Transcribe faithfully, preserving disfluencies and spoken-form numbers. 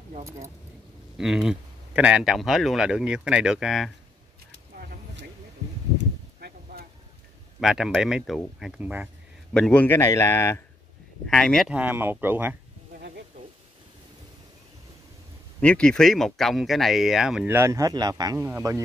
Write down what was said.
Ừ. Cái này anh trồng hết luôn là được nhiêu? Cái này được ba trăm bảy mấy trụ, hai không ba. Bình quân cái này là hai mét ha mà một trụ hả? Nếu chi phí một công cái này mình lên hết là khoảng bao nhiêu?